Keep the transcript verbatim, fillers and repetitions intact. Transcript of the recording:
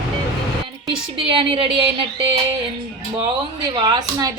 Biryani, fish biryani ready అయినట్టే. బాగుంది వాసన. అయితే.